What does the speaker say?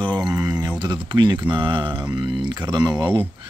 Вот этот пыльник на карданном валу.